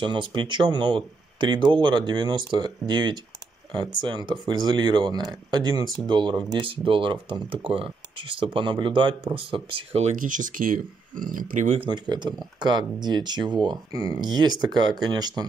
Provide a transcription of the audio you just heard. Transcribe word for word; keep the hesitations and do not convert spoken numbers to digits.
Оно с плечом, но вот три доллара девяносто девять центов изолированное, одиннадцать долларов, десять долларов, там такое. Чисто понаблюдать, просто психологически привыкнуть к этому. Как, где, чего. Есть такая, конечно,